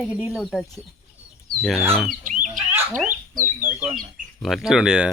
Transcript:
டீல விட்டாச்சு. ஏன் மறிக்க வேண்டியது.